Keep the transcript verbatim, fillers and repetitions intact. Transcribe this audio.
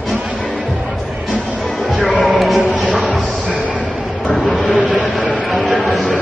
Joe Johnson.